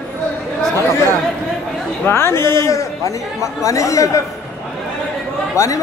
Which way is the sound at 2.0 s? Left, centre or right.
Left.